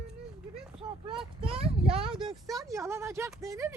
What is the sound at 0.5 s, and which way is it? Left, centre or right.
Vehicle, centre.